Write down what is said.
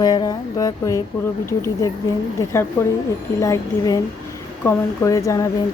ভাইয়ারা দয়া করে পুরো ভিডিওটি দেখবেন, দেখার পরে একটি লাইক দিবেন, কমেন্ট করে জানাবেন।